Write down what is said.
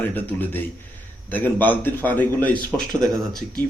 পানিটা তুলে দেই। দেখেন বালতির পানিগুলো স্পষ্ট দেখা যাচ্ছে কি।